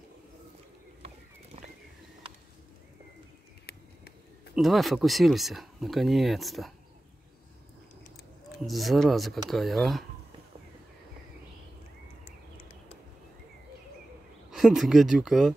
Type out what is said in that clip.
Давай фокусируйся, наконец-то. Зараза какая, а. Ты гадюка, а.